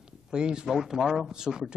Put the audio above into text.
Please vote tomorrow, Super